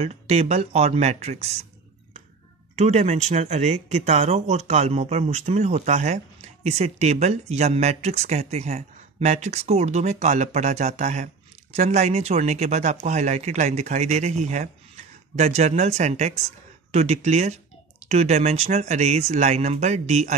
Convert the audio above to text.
Table और matrix. Two dimensional array कितारों और कॉलमों पर मुश्तमिल होता है, इसे टेबल या मैट्रिक्स कहते हैं। मैट्रिक्स को उर्दू में कालब पढ़ा जाता है। चंद लाइनें छोड़ने के बाद आपको हाईलाइटेड लाइन दिखाई दे रही है। The general syntax to declare two dimensional arrays line number DI।